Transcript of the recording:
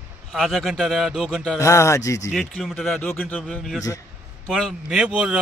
आधा घंटा रहा, 2 घंटा रहा, हाँ हाँ जी जी, 1.5 किलोमीटर रहा, 2 किलोमीटर, पर मैं बोल रहा।